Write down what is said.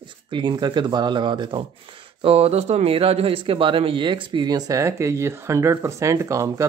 Clean करके दोबारा लगा देता हूँ। तो दोस्तों मेरा जो है इसके बारे में ये एक्सपीरियंस है कि ये 100% काम कर।